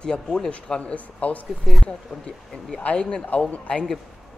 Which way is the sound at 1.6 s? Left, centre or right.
Centre.